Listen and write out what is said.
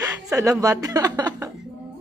Salabat.